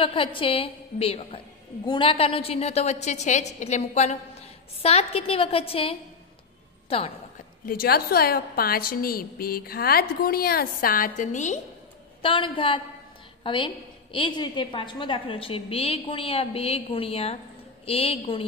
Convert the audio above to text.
વખત છે? બે વખત. ગુણાકારનું ચિહ્ન તો વચ્ચે છે જ, એટલે મૂકવાનો. 7 કેટલી વખત છે? ત્રણ વખત. એટલે જવાબ શું આવ્યો? 5ની 2 ઘાત ગુણ્યા 7ની 3 ઘાત. હવે એ જ રીતે પાંચમો દાખલો છે, 2 ગુણ્યા 2 ગુણ્યા એ ગુણ્યા.